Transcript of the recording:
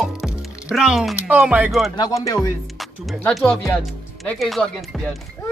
Brown. Oh my God. Nakwambia uwezi. Natoa viatu. Naweka hizo against viatu.